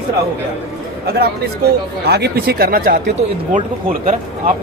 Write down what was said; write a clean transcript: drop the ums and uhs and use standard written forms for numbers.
तीसरा हो गया। अगर आपने इसको आगे पीछे करना चाहते हो तो इस बोल्ट को खोलकर आप।